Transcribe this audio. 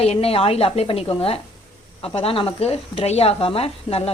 எண்ணெய் oil apply பண்ணிக்கோங்க. அப்போ தான் நமக்கு ட்ரை ஆகாமல் நல்லா.